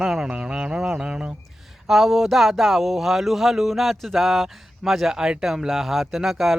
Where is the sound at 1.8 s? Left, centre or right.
Centre.